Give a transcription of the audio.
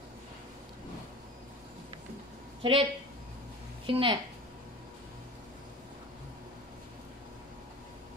차렷! 경례.